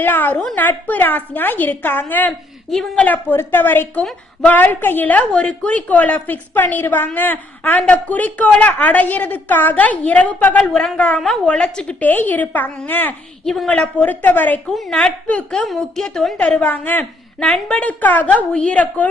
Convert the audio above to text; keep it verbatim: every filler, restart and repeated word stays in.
எல்லாரும் நட்பு ராசியா இருக்காங்க. இவங்களை பொறுத்த வரைக்கும் வாழ்க்கையில ஒரு குறிக்கோளை ஃபிக்ஸ் பண்ணிருவாங்க. அந்த குறிக்கோளை அடையிறதுக்காக இரவு பகல் உறங்காம உழைச்சுக்கிட்டே இருப்பாங்க. இவங்களை பொறுத்த வரைக்கும் நட்புக்கு முக்கியத்துவம் தருவாங்க. நண்பனுக்காக உயிரை.